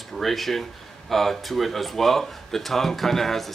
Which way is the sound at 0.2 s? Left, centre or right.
Centre.